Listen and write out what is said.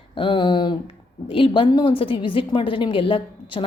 ಇಲ್ಲಿ ಬಂದು ಒಂದು ಸತಿ ವಿಸಿಟ್ ಮಾಡಿದ್ರೆ ನಿಮಗೆಲ್ಲ ಚೆನ್ನಾಗಿ.